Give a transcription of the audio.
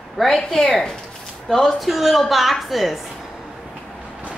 Right there. Those two little boxes.